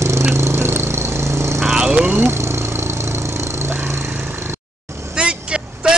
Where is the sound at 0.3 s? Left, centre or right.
Right.